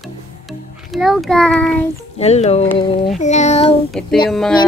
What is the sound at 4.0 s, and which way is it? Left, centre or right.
Speech, centre.